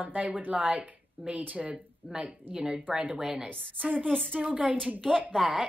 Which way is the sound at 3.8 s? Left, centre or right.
Right.